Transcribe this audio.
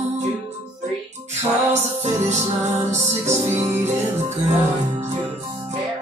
2, 3, 'Cause the finish line is 6 feet in the ground. 1, 2, snare.